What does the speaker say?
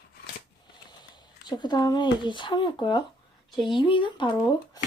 자, 그 다음에 이게 3위였고요. 제 2위는 바로.